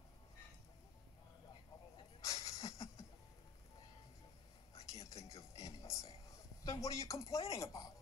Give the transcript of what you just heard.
I can't think of anything. Then what are you complaining about?